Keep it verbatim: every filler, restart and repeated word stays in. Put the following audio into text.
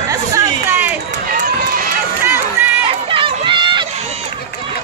Let's go, Saints! Let's go, Saints! Let's go, Red!